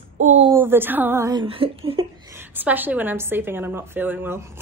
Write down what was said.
All the time. Especially when I'm sleeping and I'm not feeling well.